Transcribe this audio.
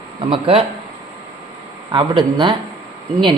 നമുക്ക് അവിടുന്ന് ഇങ്ങനെ.